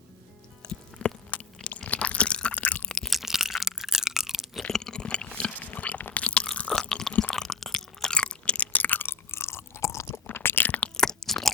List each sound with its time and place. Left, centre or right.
1.0 s a sound: left
1.9 s crunch: left
2.9 s crunch: centre
3.2 s crunch: centre
4.7 s chewing: centre
5.5 s biting: left
6.1 s crunch: left
7.2 s chewing: centre
8.1 s chewing: centre; by 9.1 s left
9.3 s chewing: left
10.1 s a sound: left
10.9 s crunch: centre